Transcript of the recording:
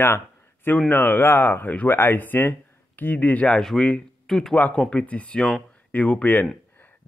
Se youn nan ra jwè ayisyen ki deja jwe tou 3 konpetisyon ewopeyèn.